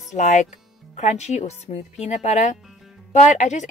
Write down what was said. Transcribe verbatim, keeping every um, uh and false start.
Like crunchy or smooth peanut butter. But I just